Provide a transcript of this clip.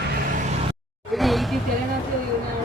এই যে চ্যানেল আছে। ওই।